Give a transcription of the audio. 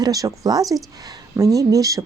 Іграшок влазить, мені більше.